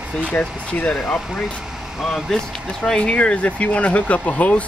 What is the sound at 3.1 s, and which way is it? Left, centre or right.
Speech, left.